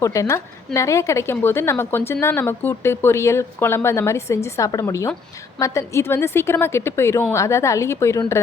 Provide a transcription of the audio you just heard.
போட்டேன்னா நிறைய கிடைக்கும் போது நம்ம கொஞ்சம் தான் நம்ம கூட்டு, பொரியல், குழம்பு அந்த மாதிரி செஞ்சு சாப்பிட முடியும். மற்ற இது வந்து சீக்கிரமாக கெட்டு போயிடும், அதாவது அழுகி போயிடும்ன்ற.